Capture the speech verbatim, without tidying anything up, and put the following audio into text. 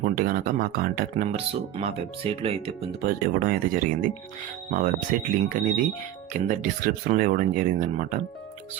ఉంటే కనుక మా కాంటాక్ట్ నెంబర్స్ మా వెబ్సైట్లో అయితే పొందుప ఇవ్వడం అయితే జరిగింది. మా వెబ్సైట్ లింక్ అనేది కింద డిస్క్రిప్షన్లో ఇవ్వడం జరిగింది అనమాట.